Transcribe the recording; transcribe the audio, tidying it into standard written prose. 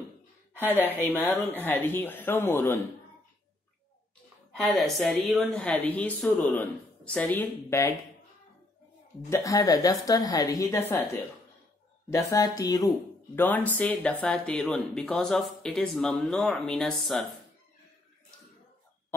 هذا حمار، هذه حمر. هذا سرير، هذه سرر. سرير bed. هذا دفتر، هذه دفاتر. دفاتر. Don't say دفاتر because of it is ممنوع من الصرف.